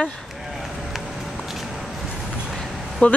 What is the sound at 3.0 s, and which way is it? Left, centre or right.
Speech, left.